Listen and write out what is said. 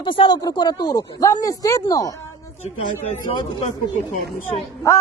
Писала в прокуратуру. Вам не стидно? Чекайте, а чого ти так попохабніше?